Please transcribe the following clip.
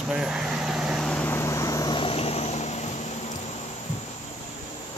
Yeah.